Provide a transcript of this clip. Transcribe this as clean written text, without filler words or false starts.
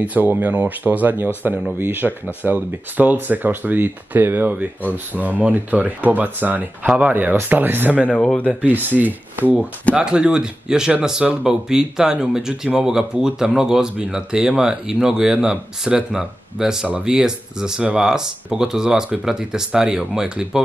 Ovo mi je ono što zadnje ostane, ono višak na selidbi. Stolice, kao što vidite, TV-ovi, odnosno monitori, pobacani. Havarija je ostala iza mene ovdje, PC tu. Dakle, ljudi, još jedna selidba u pitanju, međutim ovoga puta mnogo ozbiljna tema i mnogo jedna sretna, vesela vijest za sve vas, pogotovo za vas koji pratite starije moje klipove.